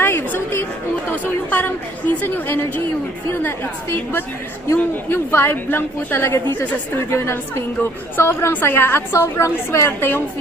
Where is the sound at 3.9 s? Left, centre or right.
Left.